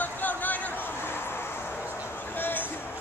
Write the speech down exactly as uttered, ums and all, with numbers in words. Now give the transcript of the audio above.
Let's go, Niners!